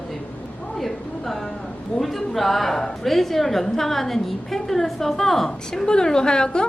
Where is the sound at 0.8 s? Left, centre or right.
Centre.